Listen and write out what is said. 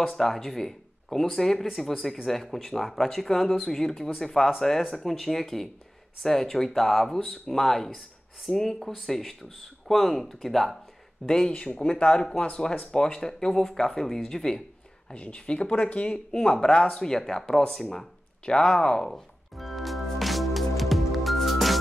Gostar de ver. Como sempre, se você quiser continuar praticando, eu sugiro que você faça essa continha aqui. 7 oitavos mais 5 sextos. Quanto que dá? Deixe um comentário com a sua resposta, eu vou ficar feliz de ver. A gente fica por aqui, um abraço e até a próxima. Tchau!